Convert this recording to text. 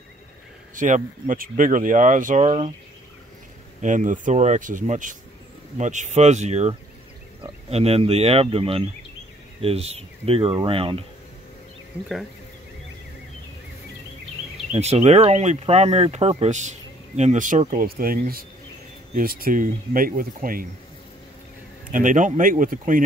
See how much bigger the eyes are? And the thorax is much, much fuzzier. And then the abdomen is bigger around. Okay. And so their only primary purpose in the circle of things is to mate with the queen. And they don't mate with the queen.